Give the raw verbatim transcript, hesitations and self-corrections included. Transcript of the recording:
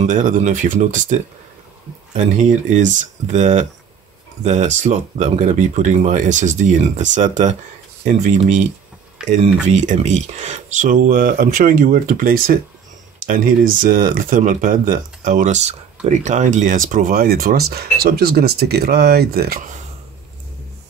There, I don't know if you've noticed it. And here is the the slot that I'm gonna be putting my S S D in, the SATA N V M E N V M E. So uh, I'm showing you where to place it, and here is uh, the thermal pad that Aorus very kindly has provided for us. So I'm just gonna stick it right there.